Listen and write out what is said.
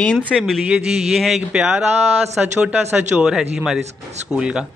इनसे मिलिए जी, ये है एक प्यारा सा छोटा सा चोर है जी हमारे स्कूल का।